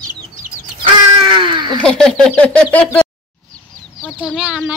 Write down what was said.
প্রথমে আমার।